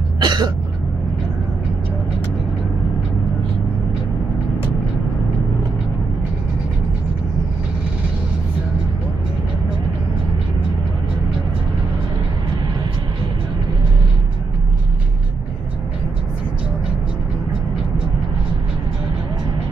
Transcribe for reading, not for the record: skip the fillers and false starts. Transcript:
(no speech)